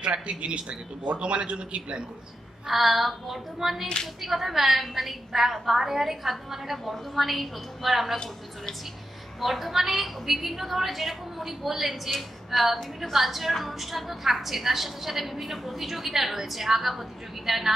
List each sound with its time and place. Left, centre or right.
0.0 s a man's voice: right
2.6 s a woman's voice: centre
9.4 s a woman's voice: centre